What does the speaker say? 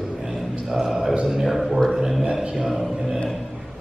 And I was in an airport and I met Keanu in a